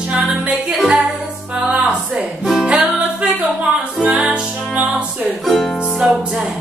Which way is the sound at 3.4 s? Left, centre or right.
Right.